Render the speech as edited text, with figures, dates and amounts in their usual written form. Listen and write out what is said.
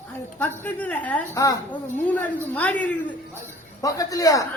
அது பக்கத்துல ஒரு 3 அடுக்கு மாடி இருக்குது. பக்கத்துலயா?